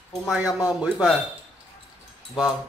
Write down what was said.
Hôm nay em mới về. Vâng.